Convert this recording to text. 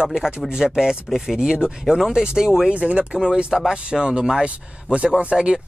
Aplicativo de GPS preferido. Eu não testei o Waze ainda porque o meu Waze está baixando, mas você consegue.